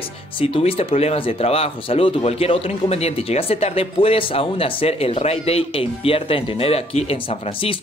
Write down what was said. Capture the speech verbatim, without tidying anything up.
Si tuviste problemas de trabajo, salud o cualquier otro inconveniente y llegaste tarde, puedes aún hacer el Raid Day en Pier treinta y nueve aquí en San Francisco.